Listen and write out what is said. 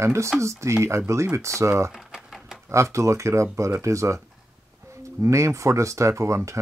And this is the, I believe it's, I have to look it up, but it is a name for this type of antenna.